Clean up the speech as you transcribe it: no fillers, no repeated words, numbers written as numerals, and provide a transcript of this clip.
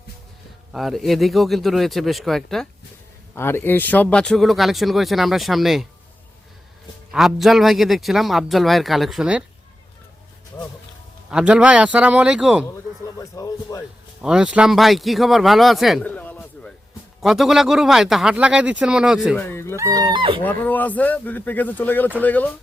আর এদিকেও কিন্তু রয়েছে বেশ কয়েকটা। আর এই সব বাছুরগুলো কালেকশন করেছেন আমরা সামনে আফজাল ভাইকে দেখছিলাম, আফজাল ভাইয়ের কালেকশনের। আফজাল ভাই, আসসালামু আলাইকুম। ওয়ালাইকুম ইসলাম ভাই, কি খবর, ভালো আছেন? কতগুলা গরু ভাই তা হাট লাগাই দিচ্ছেন মনে হচ্ছে? ভাই, এগুলো তো ওয়াটারও আছে, যদি প্যাকেজে চলে গেল চলে গেল।